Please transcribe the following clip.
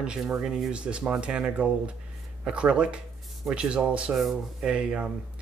And we're going to use this Montana Gold acrylic, which is also a